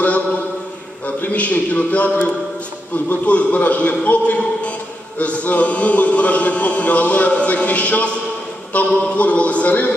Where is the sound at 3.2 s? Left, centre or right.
Left.